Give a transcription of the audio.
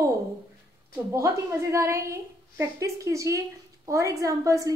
तो बहुत ही मज़ेदार है ये, प्रैक्टिस कीजिए और एग्जाम्पल्स।